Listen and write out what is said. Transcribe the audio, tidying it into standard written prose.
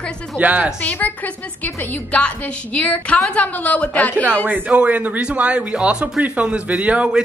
Christmas. What was your favorite Christmas gift that you got this year? Comment down below what that is. I cannot wait. Oh, and the reason why we also pre-filmed this video,